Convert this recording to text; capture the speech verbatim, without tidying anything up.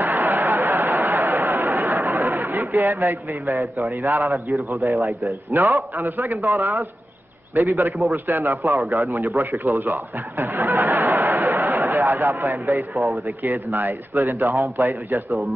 You can't make me mad, Thorny. Not on a beautiful day like this. No, on a second thought, Oz, maybe you better come over and stand in our flower garden when you brush your clothes off. I was out playing baseball with the kids, and I slid into home plate. It was just a little